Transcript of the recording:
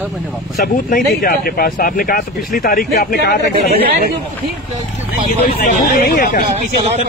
सबूत नहीं थे क्या आपके पास? आपने कहा तो पिछली तारीख पे आपने कहा था कि सबूत नहीं है क्या?